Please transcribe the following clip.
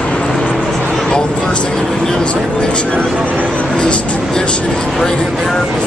Well, the first thing they're going to do is they're going to make sure his condition and right in there.